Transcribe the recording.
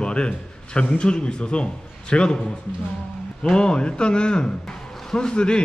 말에 잘 뭉쳐주고 있어서 제가 더 고맙습니다. 일단은 선수들이.